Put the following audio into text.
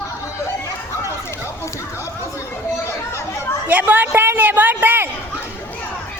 About turn, about turn.